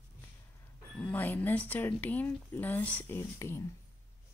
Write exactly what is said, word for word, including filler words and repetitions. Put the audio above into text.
Minus thirteen plus eighteen.